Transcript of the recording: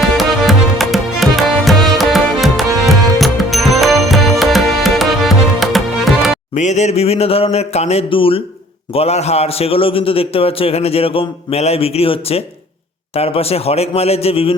মেয়েদের বিভিন্ন ধরনের কানের দুল, গলার হার, সেগুলোও কিন্তু দেখতে পাচ্ছ এখানে যেরকম মেলায় বিক্রি হচ্ছে। তার পাশে হরেক মালের যে বিভিন্ন।